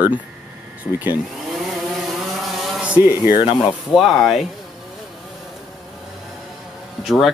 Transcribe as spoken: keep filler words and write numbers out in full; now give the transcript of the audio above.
So we can see it here, and I'm gonna fly direct.